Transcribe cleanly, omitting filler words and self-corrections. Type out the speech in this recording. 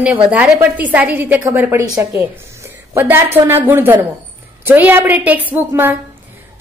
વધારે પડતી સારી રીતે ખબર પડી શકે. પદાર્થોના ગુણધર્મો જોઈએ આપણે ટેક્સ્ટ બુકમાં.